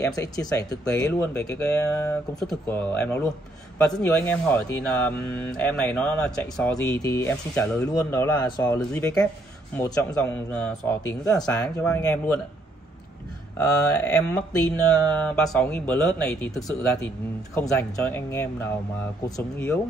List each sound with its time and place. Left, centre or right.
0.0 s speech: centre
13.6 s speech: centre
17.6 s speech: centre